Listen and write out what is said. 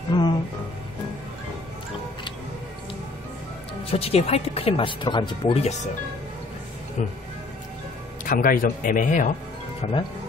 솔직히 화이트 크림 맛이 들어간지 모르겠어요. 감각이 좀 애매해요. 그러면.